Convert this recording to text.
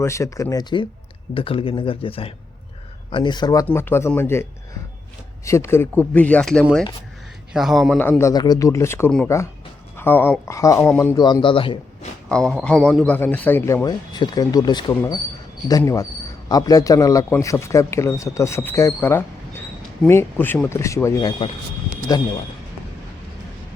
शेतकऱ्यांनी याची दखल घेणं गरजेचं आहे. आणि सर्वात महत्त्वाचं म्हणजे शेतकरी खूप बिझी असल्यामुळे ह्या हवामान अंदाजाकडे दुर्लक्ष करू नका. हा हवामान जो अंदाज आहे, हवामान विभागाने सांगितल्यामुळे शेतकऱ्यांनी दुर्लक्ष करू नका. धन्यवाद. आपल्या चॅनलला कोण सबस्क्राईब केलं नसेल तर सबस्क्राईब करा. मी कृषीमित्र शिवाजी गायकवाड. धन्यवाद.